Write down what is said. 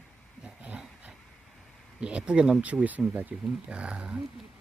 예쁘게 넘치고 있습니다, 지금. 야.